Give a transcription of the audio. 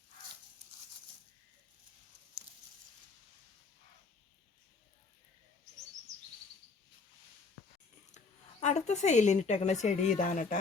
അടുത്ത സെയിലിനിട്ടേക്കണ ചെടി ഇതാണ് കേട്ടോ.